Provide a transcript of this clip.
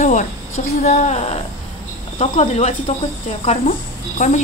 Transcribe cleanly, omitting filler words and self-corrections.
الشخص ده طاقة دلوقتي، طاقة كارما. كارما دي.